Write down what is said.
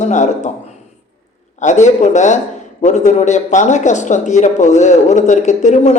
அர்த்தம். அதே போல் ஒருத்தருடைய பண கஷ்டம் தீரப்போகுது, ஒருத்தருக்கு திருமண